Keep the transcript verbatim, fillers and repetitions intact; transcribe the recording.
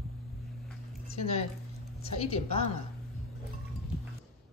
现在才一点半啊。